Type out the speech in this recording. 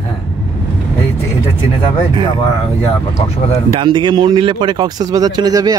হ্যাঁ, এটা চিনে যাবে, আবার ওই যে কক্সবাজার ডান দিকে মোড় নিলে পরে কক্সবাজার চলে যাবে।